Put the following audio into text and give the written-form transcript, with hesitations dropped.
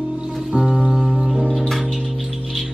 (no speech)